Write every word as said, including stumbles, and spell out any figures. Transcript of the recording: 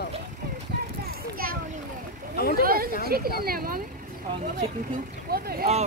I wonder if there's a chicken in there, Mommy. Oh, the chicken coop? Oh.